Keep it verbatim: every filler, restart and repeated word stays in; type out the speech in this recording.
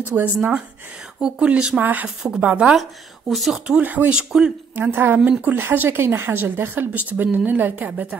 متوازنة وكلش مع فوق بعضاه، و surtout الحوايج كل معناتها من كل حاجة كاينه حاجة لداخل باش تبنن لها الكعبة تاع.